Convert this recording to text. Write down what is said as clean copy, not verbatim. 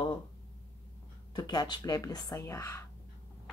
To catch بلابل الصياح.